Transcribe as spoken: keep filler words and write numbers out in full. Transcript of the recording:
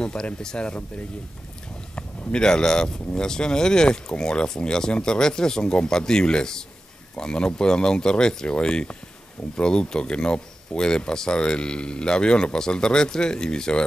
Para empezar a romper el hielo. Mira, la fumigación aérea es como la fumigación terrestre, son compatibles. Cuando no puede andar un terrestre o hay un producto que no puede pasar el avión, lo pasa el terrestre y viceversa.